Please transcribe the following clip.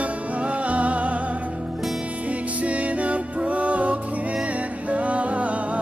Apart, fixing a broken heart.